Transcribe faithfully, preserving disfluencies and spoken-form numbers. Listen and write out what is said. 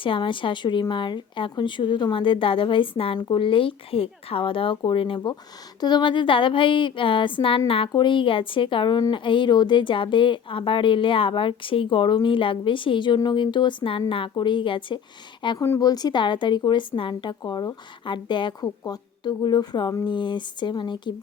আমার শাশুড়ি মার। এখন শুধু তোমাদের দাদাভাই স্নান করলেই খাওয়া দাওয়া করে নেব। তো তোমাদের দাদাভাই স্নান না করেই গেছে, কারণ এই রোদে যাবে, আবার এলে আবার সেই গরমই লাগবে, সেই জন্য কিন্তু ও স্নান না করেই গেছে। এখন বলছি তাড়াতাড়ি করে স্নানটা করো। আর দেখো কতগুলো ফর্ম নিয়ে এসছে, মানে কি।